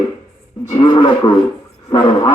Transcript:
జీవులకు.